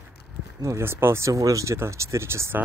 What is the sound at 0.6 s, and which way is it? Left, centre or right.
Speech, right.